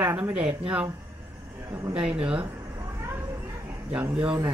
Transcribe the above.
Ra nó mới đẹp nha không? Góc bên đây nữa. Dần vô nè.